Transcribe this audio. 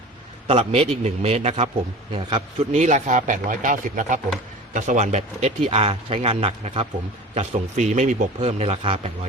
ตลับเมตรอีก 1 เมตรนะครับผมเนี่ยครับชุดนี้ราคา 890 นะครับผมกับสว่านแบต STR ใช้งานหนักนะครับผมจัดส่งฟรีไม่มีบวกเพิ่มในราคา